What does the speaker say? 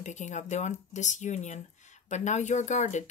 Picking up. They want this union, but now you're guarded.